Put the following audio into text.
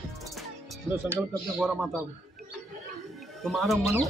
लो संकल्प करते हैं गौरा माता को। तुम्हारा मनो।